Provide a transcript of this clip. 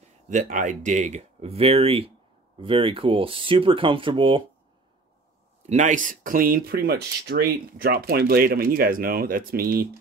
that I dig. Very, very cool. Super comfortable. Nice, clean, pretty much straight drop point blade. I mean, you guys know that's me.